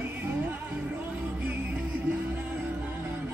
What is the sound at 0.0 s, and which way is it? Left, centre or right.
Music, right.